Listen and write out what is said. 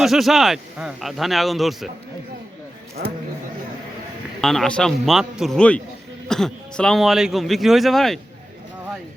260। আর ধানে আগুন ধরছে। ধান আসা মাত্রই। সালামু আলাইকুম, বিক্রি হয়েছে ভাই?